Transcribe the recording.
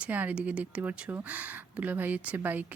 আর এদিকে দেখতে পাচ্ছ দুলাভাই হচ্ছে বাইক।